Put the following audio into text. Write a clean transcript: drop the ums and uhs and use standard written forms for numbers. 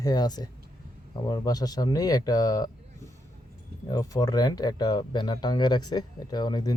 হ্যাঁ আছে, আমার বাসার সামনেই একটা ফর রেন্ট একটা ব্যানার টাঙ্গায় রাখছে। এটা অনেকদিন।